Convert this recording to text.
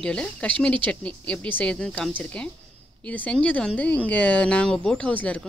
வீடியோவில் காஷ்மீரி சட்னி எப்படி செய்யுதுன்னு காமிச்சிருக்கேன். இது செஞ்சது வந்து இங்கே நாங்கள் போட் ஹவுஸில் இருக்கோம்.